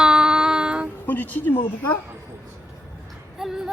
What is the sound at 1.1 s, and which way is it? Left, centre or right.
Speech, left.